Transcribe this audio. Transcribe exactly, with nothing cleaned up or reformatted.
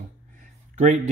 Great.